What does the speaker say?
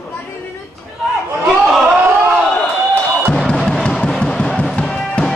Quinto.